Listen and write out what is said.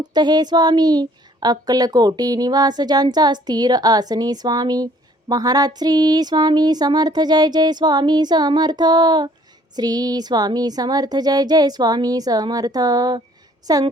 हे स्वामी. अक्कलकोटी निवास ज्यांचा स्थिर आसनी स्वामी. महाराज श्री स्वामी समर्थ जय जय स्वामी समर्थ. श्री स्वामी समर्थ जय जय स्वामी समर्थ.